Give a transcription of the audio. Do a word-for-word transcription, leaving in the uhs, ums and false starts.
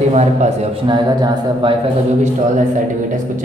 हमारे पास ये ऑप्शन आएगा जहाँ से आप वाईफाई का जो भी इंस्टॉल है सर्टिफिकेट है उसको।